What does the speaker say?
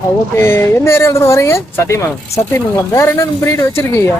Okay, எந்த ஏரியால இருந்து வரீங்க? சத்தியமங்கலம். சத்தியமங்கலம். வேற என்னென்ன பிரீடு வச்சிருக்கீங்க?